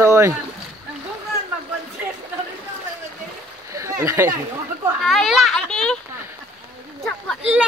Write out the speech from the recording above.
Rồi. Hãy lại đi.